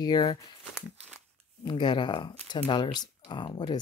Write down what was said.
Here, get a $10. What is